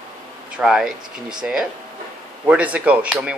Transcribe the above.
Try it. Can you say it? Where does it go? Show me.